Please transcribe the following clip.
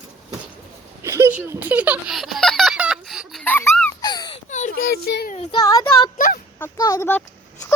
Arkadaşlar hadi atla. Atla hadi bak.